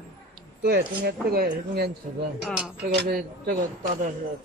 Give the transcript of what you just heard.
对，中间这个也是中间尺寸。这个到这是。